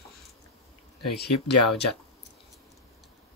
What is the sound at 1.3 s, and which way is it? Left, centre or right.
Speech, left.